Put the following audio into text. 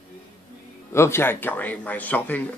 Okay, I got my shopping.